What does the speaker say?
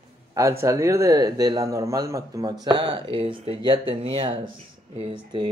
Al salir de la normal Mactumatzá, ya tenías